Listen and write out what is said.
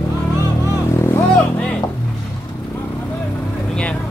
นี่ เป็นไง